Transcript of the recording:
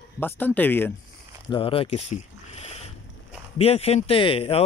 Bastante bien, la verdad que sí. Bien, gente.